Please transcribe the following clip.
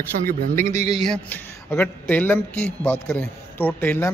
Nexon की branding दी गई है। अगर टेल लैम्प की बात करें तो टेल लैम्प।